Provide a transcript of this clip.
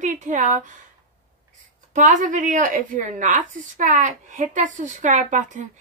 Detail. Pause the video if you're not subscribed. Hit that subscribe button.